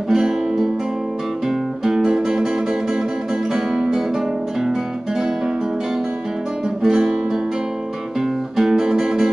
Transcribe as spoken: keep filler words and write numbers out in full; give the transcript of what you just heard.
(no speech)